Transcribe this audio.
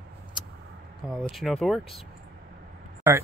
I'll let you know if it works. All right,